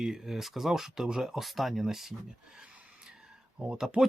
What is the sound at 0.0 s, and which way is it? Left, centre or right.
Speech, centre.